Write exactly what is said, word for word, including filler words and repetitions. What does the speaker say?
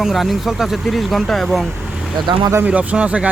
Running চলতেছে তিরিশ ঘন্টা এবং দামাদামির অপশন আছে।